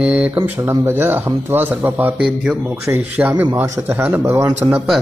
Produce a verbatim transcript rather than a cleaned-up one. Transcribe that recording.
ஏகம் சரணம் பஜ அகம் துவா சர்வ பாபேபியோ மோக்ஷயிஷ்யாமி மா சுச்சஹன்னு பகவான் சொன்னப்ப.